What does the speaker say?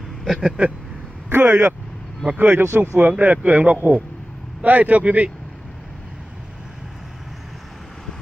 Cười được mà cười trong sung sướng, đây là cười trong đau khổ. Đây thưa quý vị.